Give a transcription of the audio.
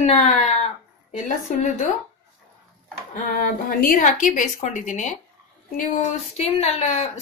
ಎಲ್ಲ ಸುಲಿದು ನೀರು ಹಾಕಿ ಬೇಯಿಸ್ಕೊಂಡಿದ್ದೀನಿ. ನೀವು ಸ್ಟೀಮ್ನಲ್ಲಿ.